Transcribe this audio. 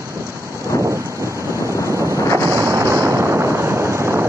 (no speech)